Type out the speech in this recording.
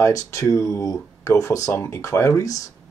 To go for some inquiries.